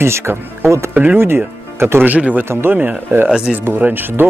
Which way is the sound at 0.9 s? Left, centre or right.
Right.